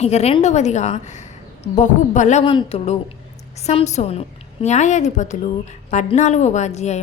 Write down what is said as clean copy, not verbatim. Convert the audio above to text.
ఇక రెండవదిగా బహుబలవంతుడు సంసోను. న్యాయాధిపతులు 14వ అధ్యాయం.